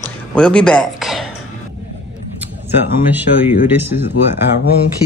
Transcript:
We'll be back. So I'm gonna show you, this is what our room key.